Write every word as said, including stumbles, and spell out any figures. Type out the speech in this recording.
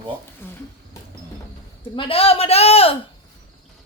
บ่ ขึ้นมาเด้อมาเด้อ